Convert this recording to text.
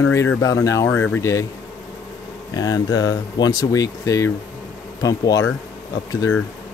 Generator about an hour every day, and once a week they pump water up to their